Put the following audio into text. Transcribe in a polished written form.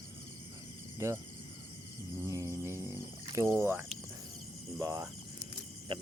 เด้อ นี่ นี่ จวด เห็นบ่